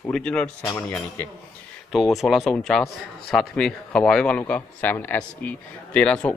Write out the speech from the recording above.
Original 7 यानी कि तो 1649, साथ में हुआवेई वालों का 7SE 1300।